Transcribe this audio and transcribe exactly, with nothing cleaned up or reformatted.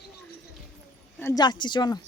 যাচ্ছি, চলো।